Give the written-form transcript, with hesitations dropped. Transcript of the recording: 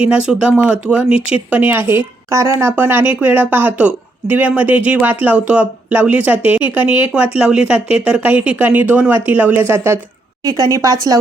सुद्धा महत्त्व निश्चितपणे आहे, कारण आपण अनेक वेळा पाहतो दिव्यामध्ये जी वात लावली जाते, ठिकाणी एक वात लावली जाते तर काही ठिकाणी दोन वाती लावल्या जातात, ठिकाणी पाच.